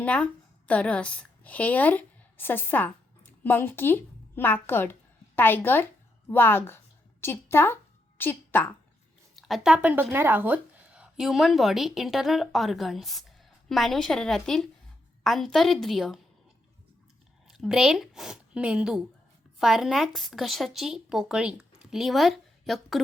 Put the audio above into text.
तरस, हेअर ससा, मंकी माकड, टायगर वाघ, चित्ता चित्ता. आता आपण बघणार आहोत human body internal organs, मानवी शरीरातील आंतरिंद्रिय. ब्रेन मेंदू, फॅरिंक्स घशाची पोकळी, लिव्हर यकृत.